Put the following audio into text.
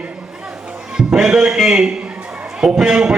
పేదలకి ఉపయోగపడే.